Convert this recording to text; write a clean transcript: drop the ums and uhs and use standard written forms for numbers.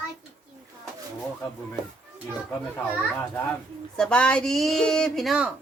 โอ้ครับบุญเป็นกิโลก็ไม่เท่าเลยมาซ้ สบายดีพี่น้อง